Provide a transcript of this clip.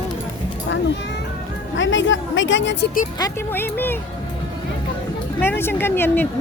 Paano? Ay, may ganyan si Tit, ate mo, Amy. Meron siyang ganyan.